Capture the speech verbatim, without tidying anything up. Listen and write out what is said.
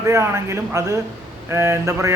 ആണെങ്കിലും അത് എന്താ പറയുക.